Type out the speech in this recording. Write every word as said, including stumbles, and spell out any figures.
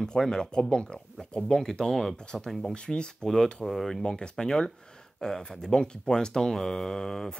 Problème à leur propre banque. Alors, leur propre banque étant pour certains une banque suisse, pour d'autres une banque espagnole, euh, enfin des banques qui pour l'instant euh,